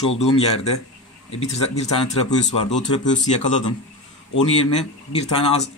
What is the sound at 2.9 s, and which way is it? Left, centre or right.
Speech, centre.